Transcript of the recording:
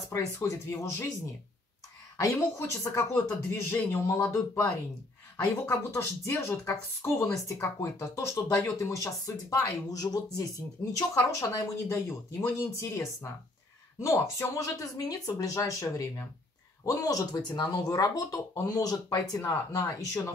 Происходит в его жизни, а ему хочется какое-то движение, он молодой парень, а его как будто ж держат, как в скованности какой-то. То, что дает ему сейчас судьба, и уже вот здесь. Ничего хорошего она ему не дает, ему неинтересно. Но все может измениться в ближайшее время. Он может выйти на новую работу, он может пойти еще на